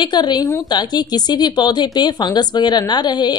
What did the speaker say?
कर रही हूँ ताकि किसी भी पौधे पे फंगस वगैरह ना रहे।